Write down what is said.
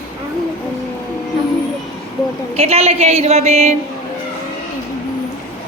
કેટલા લખ્યા હીરવાબેન?